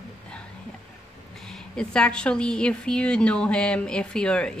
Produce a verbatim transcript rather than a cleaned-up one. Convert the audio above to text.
It's actually, if you know him, if you're